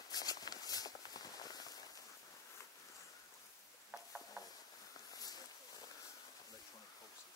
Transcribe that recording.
Electronic pulses.